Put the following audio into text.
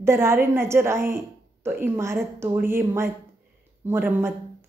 दरारें नज़र आएँ तो इमारत तोड़िए मत, मुरम्मत।